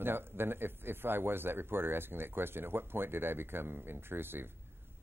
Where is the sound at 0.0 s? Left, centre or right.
Right.